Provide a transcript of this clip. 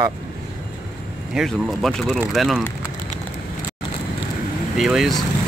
Here's a bunch of little venom dealies.